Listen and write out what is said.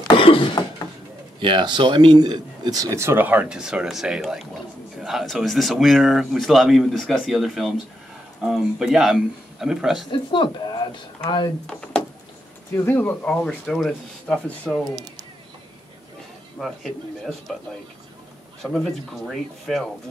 Yeah, so I mean, it's sort of hard to sort of say like, well, so is this a winner? We still haven't even discussed the other films. But yeah, I'm impressed. It's not bad. See, the thing about Oliver Stone is his stuff is so not hit and miss, but like some of it's great films.